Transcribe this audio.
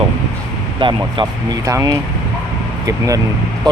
ส่ง ได้หมดครับ มีทั้ง เก็บเงินต้น